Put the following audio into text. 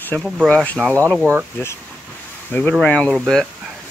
Simple brush, not a lot of work, just move it around a little bit.